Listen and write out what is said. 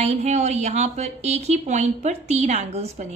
है और यहाँ पर एक ही पॉइंट पर तीन एंगल्स बने।